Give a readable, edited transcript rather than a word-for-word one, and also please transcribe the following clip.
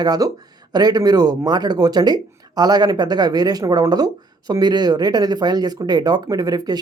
కాదు, రేటు మీరు మాట్లాడుకోవచ్చండి. అలాగని పెద్దగా వేరియేషన్ కూడా ఉండదు. సో మీరు రేట్ అనేది ఫైనల్ చేసుకుంటే డాక్యుమెంట్ వెరిఫికేషన్.